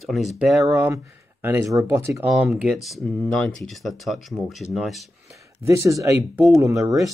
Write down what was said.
On his bare arm, and his robotic arm gets 90, just a touch more, which is nice. This is a ball on the wrist.